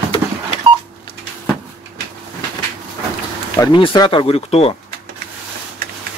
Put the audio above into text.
Администратор, говорю, кто?